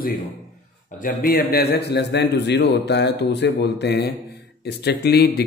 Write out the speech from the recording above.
0। और जब भी f dash x less than to 0 होता है तो उसे बोलते हैं स्ट्रिक्टली।